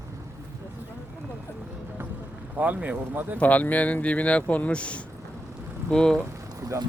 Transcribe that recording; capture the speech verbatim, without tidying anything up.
Palmiye hurma değil. Palmiyenin dibine konmuş bu Fidan.